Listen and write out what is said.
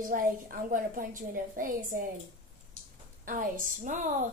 Like, I'm gonna punch you in the face, and I small.